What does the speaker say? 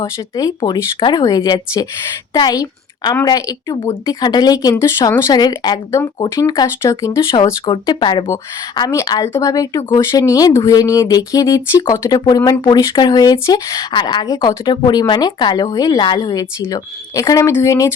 ঘষাতেই পরিষ্কার হয়ে যাচ্ছে। তাই আমরা একটু বুদ্ধি খাটালেই কিন্তু সংসারের একদম কঠিন কাজটাও কিন্তু সহজ করতে পারবো। আমি আলতোভাবে একটু ঘষে নিয়ে ধুয়ে নিয়ে দেখিয়ে দিচ্ছি কতটা পরিমাণ পরিষ্কার হয়েছে আর আগে কতটা পরিমাণে কালো হয়ে লাল হয়েছিল। এখানে আমি ধুয়ে নিয়ে।